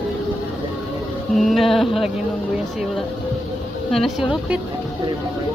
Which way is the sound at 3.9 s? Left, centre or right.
Centre.